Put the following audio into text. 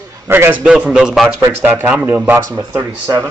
Alright guys, Bill from BillsBoxBreaks.com. We're doing box number 37.